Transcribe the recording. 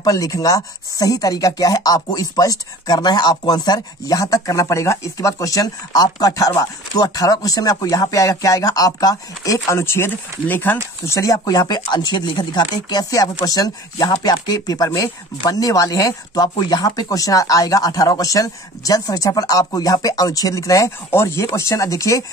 पर लिखूंगा सही तरीका क्या है, आपको स्पष्ट करना है, आपको आंसर यहां तक करना पड़ेगा। इसके बाद क्वेश्चन आपका 18वां, तो 18वां क्वेश्चन में आपको यहाँ पे आएगा, क्या आएगा आपका एक अनुच्छेद लेखन। तो चलिए आपको यहाँ पे अनुच्छेद लेखन दिखाते हैं कैसे आपका क्वेश्चन यहाँ पे आपके पेपर में बनने वाले हैं। तो आपको यहाँ पे क्वेश्चन आएगा 18वां क्वेश्चन जल संरक्षण पर आपको यहाँ पे अनुच्छेद लिखना है। और ये क्वेश्चन देखिए।